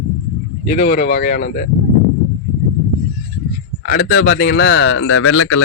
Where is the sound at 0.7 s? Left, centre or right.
Left.